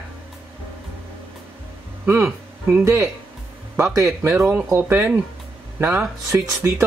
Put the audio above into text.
Hindi. Bakit? Merong open na switch dito.